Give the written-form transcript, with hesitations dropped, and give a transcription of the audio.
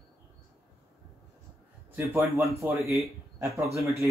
3.14 A approximately.